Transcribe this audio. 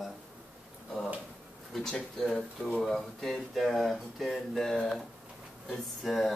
We checked to hotel. The hotel is.